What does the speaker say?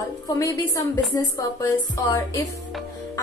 For maybe some business purpose, or if